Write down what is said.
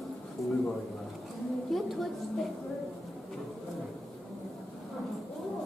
You touched it.